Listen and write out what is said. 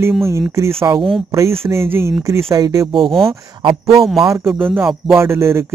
Increase ஆகும், price ரேஞ்சும் increase ஆகிட்டே போகும். அப்போது மார்க்கெட் வந்து அப்வார்டில் இருக்குது.